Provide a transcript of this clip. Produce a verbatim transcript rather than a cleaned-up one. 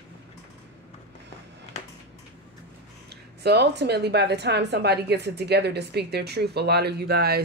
So ultimately, by the time somebody gets it together to speak their truth, a lot of you guys